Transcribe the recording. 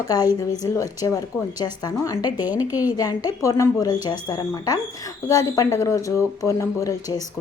ఒక 5 విజిల్ వచ్చే వరకు ఉంచేస్తాను. అంటే దేనికి ఇది అంటే పూర్ణం బూరెలు చేస్తారనమాట. ఉగాది పండుగ రోజు పూర్ణం బూరెలు.